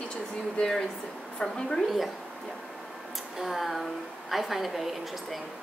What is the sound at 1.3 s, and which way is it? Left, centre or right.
Speech, centre.